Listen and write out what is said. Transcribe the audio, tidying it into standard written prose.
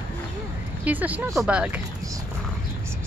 He's a snuggle bug.